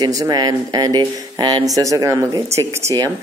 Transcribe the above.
ക്വസ്റ്റ്യൻസും ആൻഡ് ആൻസേഴ്സൊക്കെ നമുക്ക് ചെക്ക് ചെയ്യാം.